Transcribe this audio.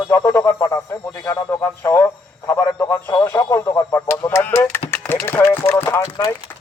যত দোকানপাট আছে, মুদিখানা দোকান সহ খাবারের দোকান সহ সকল দোকানপাট বন্ধ থাকবে। এ বিষয়ে কোনো ছাড় নাই।